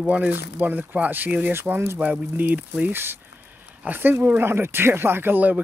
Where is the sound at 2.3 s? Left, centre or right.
Right.